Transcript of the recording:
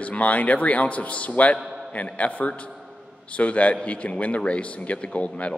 Mind, every ounce of sweat and effort so that he can win the race and get the gold medal.